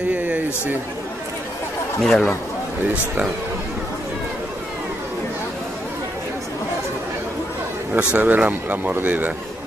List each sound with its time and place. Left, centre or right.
0.1 s a sound: right
2.0 s speech: centre
7.9 s speech: right